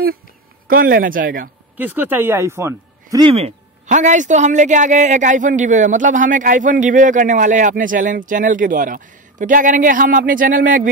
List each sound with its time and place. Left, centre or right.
0.7 s speech: right
1.8 s speech: centre; by 10.9 s right